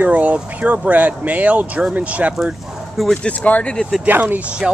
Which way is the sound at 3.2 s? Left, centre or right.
Left.